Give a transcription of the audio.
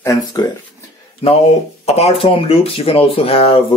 n square. Now, apart from loops, you can also have